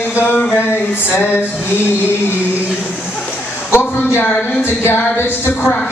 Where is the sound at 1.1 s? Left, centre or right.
Left.